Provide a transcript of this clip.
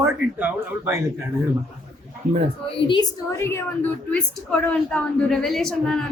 Important ಅವಳ ಬಾಯಲ್ಲಿ ಕಾರಣ ಹೇಳು. ಸೊ ಇಡೀ ಸ್ಟೋರಿಗೆ ಒಂದು ಟ್ವಿಸ್ಟ್ ಕೊಡುವಂತ ಒಂದು ರೆವಲ್ಯೂಷನ್. ನಾನು.